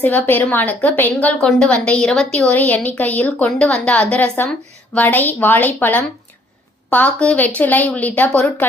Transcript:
சிவபெருமானுக்கு பெண்கள் கொண்டு வந்த 21 எண்ணிக்கையில் கொண்டு வந்த அதிரசம், வடை, வாழைப்பழம், பாக்கு, வெற்றிலை உள்ளிட்ட பொருட்கள்.